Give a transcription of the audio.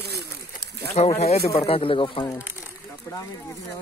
उठा, उठा, ए तो बड़का के लेगा उठा।